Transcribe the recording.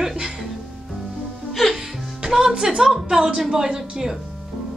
Nonsense, all Belgian boys are cute.